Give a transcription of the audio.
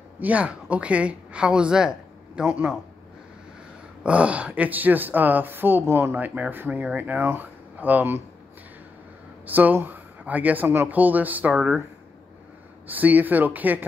Yeah, okay, how is that? Don't know. It's just a full-blown nightmare for me right now. So I guess I'm going to pull this starter, see if it'll kick.